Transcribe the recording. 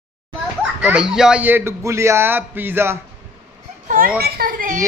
तो भैया ये डुग्गू लिया है पिज़्ज़ा और ये।